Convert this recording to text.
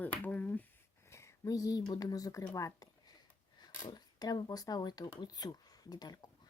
Бо ми її будемо закривати. Треба поставити оцю детальку.